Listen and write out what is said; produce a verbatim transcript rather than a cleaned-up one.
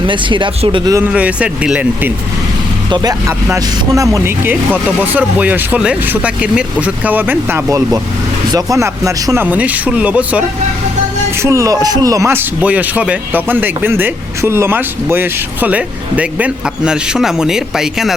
Syrup ছোটোদের জন্য রয়েছে ডিলেন্টিন। তবে আপনার সোনামণিকে কত বছর বয়স হলে সুতাকৃমির ওষুধ খাওয়াবেন তা বলবো। যখন আপনার সোনামণি ষোলো বছর ষোলো ষোলো মাস বয়স হবে, তখন দেখবেন যে ষোলো মাস বয়স হলে দেখবেন আপনার সোনামণির পায়খানা।